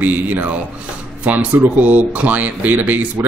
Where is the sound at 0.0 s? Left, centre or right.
Right.